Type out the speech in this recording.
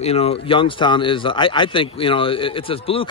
You know, Youngstown is, I think, you know, it's as blue.